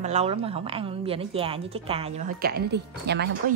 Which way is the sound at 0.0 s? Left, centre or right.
Centre.